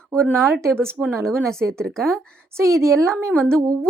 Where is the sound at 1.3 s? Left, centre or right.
Centre.